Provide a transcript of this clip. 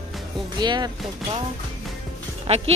Cubierto pa. Aquí.